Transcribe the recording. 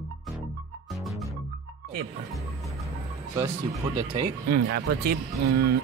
Tape. First you put the tape. I put tape.